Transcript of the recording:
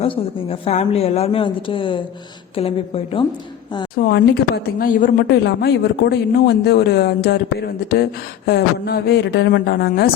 So அதுக்கு எங்கள் family எல்லாருமே வந்துட்டு கிளம்பி போயிட்டோம். ஸோ அன்றைக்கி பார்த்திங்கன்னா இவர் மட்டும் இல்லாமல் இவர் கூட இன்னும் வந்து ஒரு 5-6 பேர் வந்துட்டு ஒன்றாவே ரிட்டையர்மெண்ட் ஆனாங்க.